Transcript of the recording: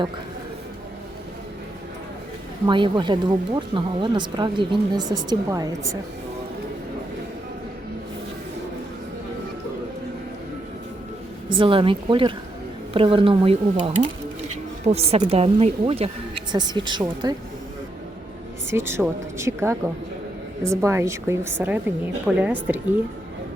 Має вигляд двобортного, але насправді він не застібається. Зелений колір привернув мою увагу. Повсякденний одяг — це світшоти. Світшот Чикаго з баєчкою всередині, поліестер і